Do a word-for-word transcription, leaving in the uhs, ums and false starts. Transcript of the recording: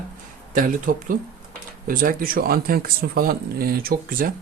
Derli toplu. Özellikle şu anten kısmı falan e, çok güzel.